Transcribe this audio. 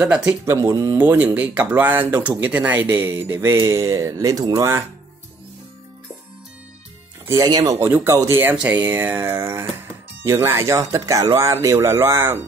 Rất là thích và muốn mua những cái cặp loa đồng trục như thế này để về lên thùng loa. Thì anh em mà có nhu cầu thì em sẽ nhường lại cho. Tất cả loa đều là loa.